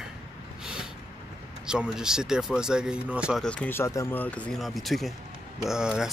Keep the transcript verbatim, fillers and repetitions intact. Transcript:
So I'm gonna just sit there for a second, you know, so I can screenshot that mug, 'cause, you know, I be tweaking. But uh, that's.